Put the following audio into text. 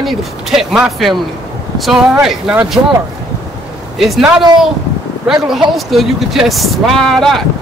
I need to protect my family. So, all right, now draw it. It's not a regular holster you could just slide out.